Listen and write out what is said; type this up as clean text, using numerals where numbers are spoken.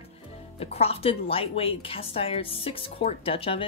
The Crofton lightweight cast iron 6-quart Dutch oven.